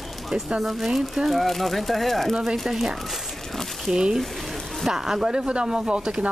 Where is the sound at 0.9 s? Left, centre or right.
Centre.